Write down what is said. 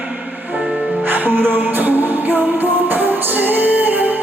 아무런 동경도 품지.